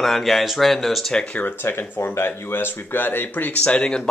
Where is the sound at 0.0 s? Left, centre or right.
Centre.